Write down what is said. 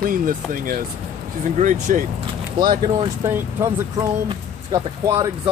Clean this thing is. She's in great shape. Black and orange paint, tons of chrome. It's got the quad exhaust.